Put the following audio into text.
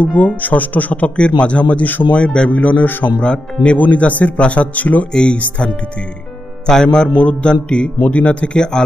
ষষ্ঠ শতকের মাঝামাঝি সময়ে ব্যাবিলনের সম্রাট নেবুনিদাসের প্রাসাদ ছিল এই স্থানটিতে। তাইমার মরুদ্যানটি মদিনা থেকে আল